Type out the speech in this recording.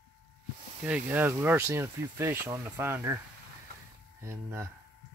Okay guys, we are seeing a few fish on the finder, and